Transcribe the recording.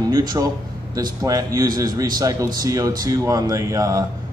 Neutral. This plant uses recycled CO2 on the